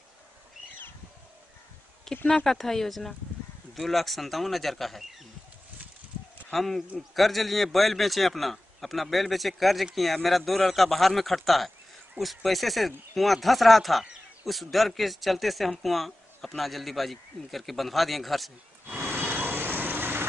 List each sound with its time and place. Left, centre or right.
2.2 s speech: centre
2.5 s a man's voice: centre
6.5 s a man's voice: centre
18.9 s vehicle: right